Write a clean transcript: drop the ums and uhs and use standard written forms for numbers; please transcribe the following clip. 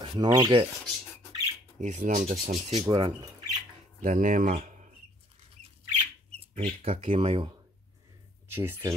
Noge i znam da sam siguran da nema, vidite kak imaju čiste.